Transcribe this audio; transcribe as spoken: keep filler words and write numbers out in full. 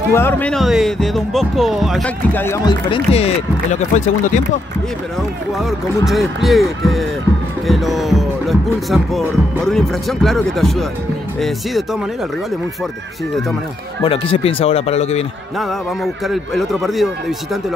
Jugador menos de, de Don Bosco a táctica, digamos, diferente en lo que fue el segundo tiempo. Sí, pero un jugador con mucho despliegue que, que lo, lo expulsan por, por una infracción, claro que te ayuda. Eh, sí, de todas maneras, el rival es muy fuerte, sí, de todas maneras. Bueno, ¿qué se piensa ahora para lo que viene? Nada, vamos a buscar el, el otro partido de visitante.